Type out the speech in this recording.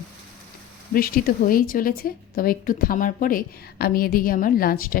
বৃষ্টি তো হয়েই চলেছে, তবে একটু থামার পরে আমি এদিকে আমার লাঞ্চটা।